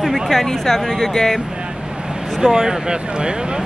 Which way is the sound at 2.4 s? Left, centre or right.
Centre.